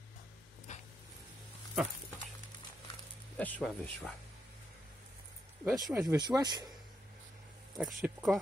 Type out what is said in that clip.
O, weszła, wyszła. Weszłaś, wyszłaś. Tak szybko.